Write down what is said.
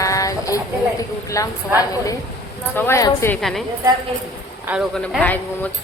এই ঘুম থেকে উঠলাম সবাই মিলে, সবাই আছে এখানে। আর ওখানে ভাই ঘুমোচ্ছে।